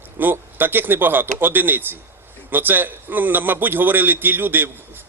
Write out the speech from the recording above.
Ну, таких небагато, одиниці. Ну, це, ну, мабуть, говорили ті люди.